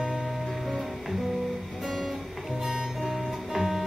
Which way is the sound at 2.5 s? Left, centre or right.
Centre.